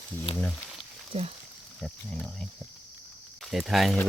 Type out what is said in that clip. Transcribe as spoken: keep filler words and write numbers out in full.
อีกเนาะ จ้ะ แบบน้อยๆครับแต่ทายให้